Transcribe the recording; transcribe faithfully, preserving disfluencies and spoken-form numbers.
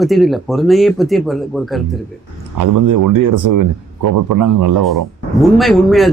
பற்றி இல்லை, பொருணையை பற்றி ஒரு கருத்து இருக்கு. அது வந்து ஒன்றிய அரசு கோஆப்ரேட் பண்ணாங்க, நல்லா வரும். உண்மை உண்மையாக.